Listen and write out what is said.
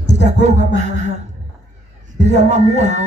Ndĩrenda kũrũgama haha ndĩrĩ o mamu wao.